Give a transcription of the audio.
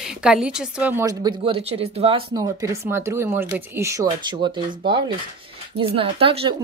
Количество, может быть, года через два снова пересмотрю и, может быть, еще от чего-то избавлюсь. Не знаю. Также у